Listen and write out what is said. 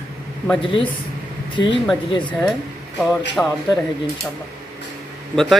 मजलिस थी, मजलिस है और ताअब्द रहेगी इंशाअल्लाह। बताइए।